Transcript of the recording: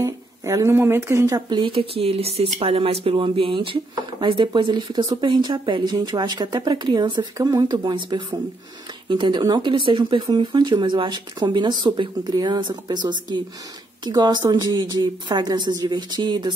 É ali no momento que a gente aplica que ele se espalha mais pelo ambiente, mas depois ele fica super rente à pele. Gente, eu acho que até pra criança fica muito bom esse perfume, entendeu? Não que ele seja um perfume infantil, mas eu acho que combina super com criança, com pessoas que gostam de fragrâncias divertidas.